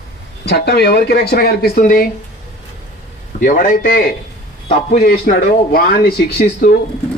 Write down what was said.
చట్టం ఎవరికి రక్షణ కల్పిస్తుంది? ఎవడైతే తప్పు చేసినాడో వాడిని శిక్షిస్తూ.